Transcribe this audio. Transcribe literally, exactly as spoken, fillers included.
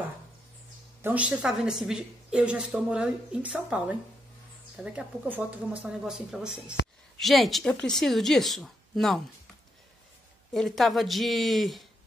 Então, se você está vendo esse vídeo, eu já estou morando em São Paulo, hein? Então, daqui a pouco eu volto e vou mostrar um negocinho pra vocês. Gente, eu preciso disso? Não. Ele tava de...